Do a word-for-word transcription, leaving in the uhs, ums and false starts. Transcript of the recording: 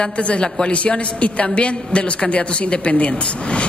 De las coaliciones y también de los candidatos independientes.